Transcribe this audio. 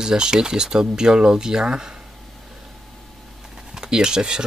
Zeszyt, jest to biologia. I jeszcze w